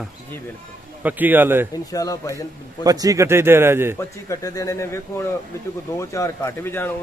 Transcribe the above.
जी बिल्कुल। पक्की गल है? इंशाअल्लाह भाईजान। 25 कट्टे दे रहे जे? 25 कट्टे देने ने। वेखो हुण विच कोई 2-4 घट भी जान।